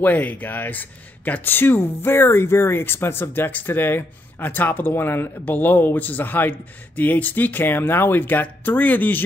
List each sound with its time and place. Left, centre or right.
0.0 s speech: left